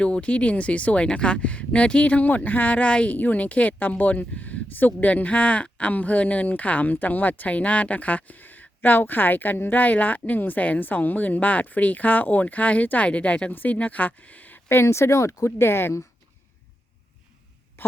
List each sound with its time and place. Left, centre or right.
0.0 s a woman's voice: left
13.5 s speech: left
14.7 s speech: left
15.4 s speech: left
17.8 s throat clearing: left